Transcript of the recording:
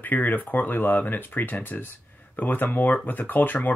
Period of courtly love and its pretenses, but with a culture more.